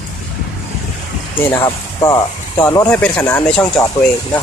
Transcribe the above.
นี่นะครับ ก็จอดรถให้เป็นขนานในช่องจอดตัวเองนะ